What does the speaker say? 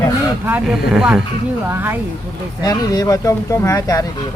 นี่พาเดียวไปกวาดขี้เหงื่อให้คุณไป แม่นอีหลีบ่จมหาอาจารย์อีหลี